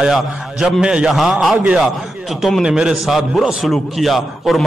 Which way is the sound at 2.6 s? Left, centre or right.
Centre.